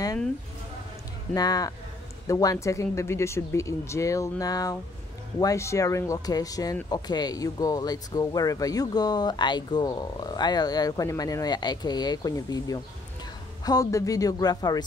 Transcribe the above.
Na the one taking the video should be in jail now. Why sharing location? Okay, you go, let's go. Wherever you go, I go. Hayo yalikuwa ni maneno ya AKA kwenye video. Hold the videographer.